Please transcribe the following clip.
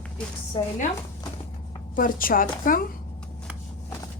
XL. Перчатка.